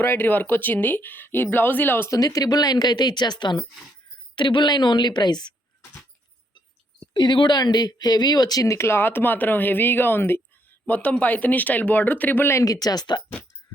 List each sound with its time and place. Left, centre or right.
0.0 s speech: left
2.0 s a woman's voice: left
7.2 s speech: left
10.8 s speech: left
12.5 s speech: left